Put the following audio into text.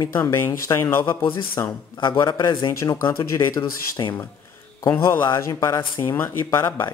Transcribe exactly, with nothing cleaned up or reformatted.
Também está em nova posição, agora presente no canto direito do sistema, com rolagem para cima e para baixo.